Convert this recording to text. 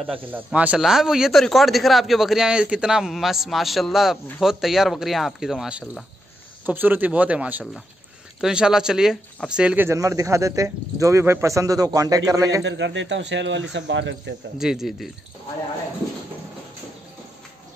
माशाल्लाह। वो ये तो रिकॉर्ड दिख रहा है आपकी बकरियां, कितना मस्त माशाल्लाह, बहुत तैयार बकरियां आपकी तो माशाल्लाह, खूबसूरती बहुत है माशाल्लाह। तो इंशाल्लाह चलिए अब सेल के जानवर दिखा देते हैं, जो भी भाई पसंद हो तो कांटेक्ट कर लेंगे। अंदर कर देता हूँ, सेल वाली सब बाहर रख देता हूँ। जी जी जी।